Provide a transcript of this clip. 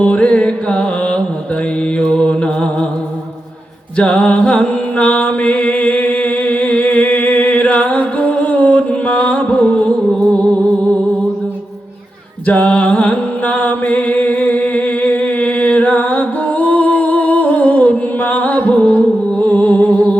করে কাঁদাইও না। জাহান্নামের আগুন মাবুদ, জাহান্নামের আগুন মাবুদ।